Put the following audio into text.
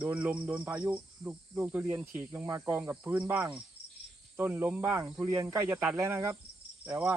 โดนลมโดนพายุลูกทุเรียนฉีกลงมากองกับพื้นบ้าง ต้นล้มบ้าง ทุเรียนใกล้จะตัดแล้วนะครับ แต่ว่า